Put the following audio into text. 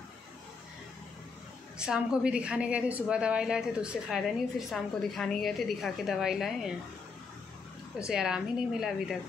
शाम को भी दिखाने गए थे, सुबह दवाई लाए थे तो उससे फ़ायदा नहीं, फिर शाम को दिखाने गए थे, दिखा के दवाई लाए हैं, उसे आराम ही नहीं मिला अभी तक।